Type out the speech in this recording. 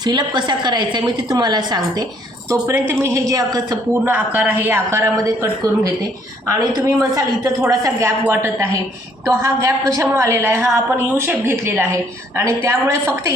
Fill up कसा करायचा आहे मी ते तुम्हाला सांगते. तोपर्यंत मी हे जे पूर्ण आकार आहे या आकारामध्ये कट करून घेते. आणि तुम्ही म्हणसाल इथं थोडासा गॅप वाटत आहे, तो हा गॅप कशामुळे आलेला आहे? हा आपण यू शेप घेतलेला आहे आणि त्यामुळे फक्त.